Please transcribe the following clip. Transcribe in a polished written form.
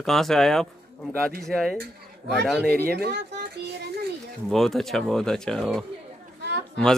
कहाँ से आए आप? हम गादी से आए, गार्डन एरिया में। बहुत अच्छा, बहुत अच्छा। मज़ा।